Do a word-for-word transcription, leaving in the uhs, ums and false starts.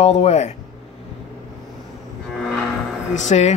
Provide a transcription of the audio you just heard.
All the way. You see?